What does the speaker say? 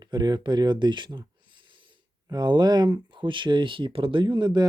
періодично. Але, хоч я їх і продаю не.